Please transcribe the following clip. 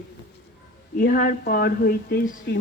ইহার পর হইতে শ্রী।